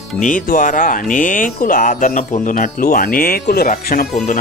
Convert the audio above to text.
నీ ద్వారా అనేకులు ఆదరణ పొందునట్లు, అనేకులు రక్షణ పొందునట్లు.